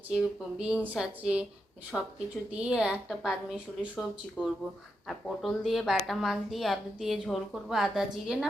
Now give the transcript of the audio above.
Beans আছে, সব কিছু দিয়ে একটা পাঁচমিশালি সবজি করব। আর পটল দিয়ে বাটা মাছ দিয়ে আলু দিয়ে ঝোল করব, আদা জিরে না।